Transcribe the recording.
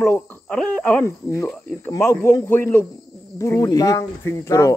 Lo are awan mau buang khuin lo buru ni. Thingtlang.